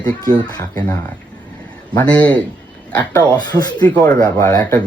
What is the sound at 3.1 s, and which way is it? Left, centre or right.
Speech, centre.